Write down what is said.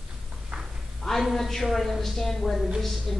I'm not sure I understand whether this